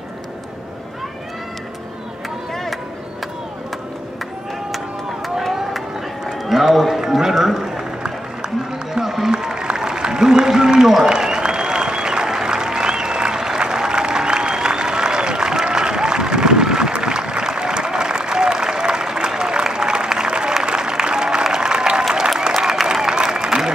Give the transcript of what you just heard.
Now Ritter, Cuffy, New Windsor, New York.